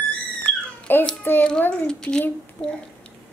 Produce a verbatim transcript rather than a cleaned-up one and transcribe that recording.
Estuvo el tiempo.